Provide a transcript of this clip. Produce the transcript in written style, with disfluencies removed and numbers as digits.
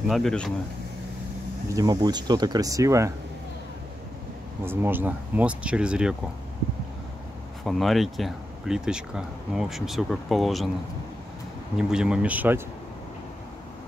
Набережную. Видимо, будет что-то красивое. Возможно, мост через реку. Фонарики, плиточка. Ну, в общем, все как положено. Не будем им мешать.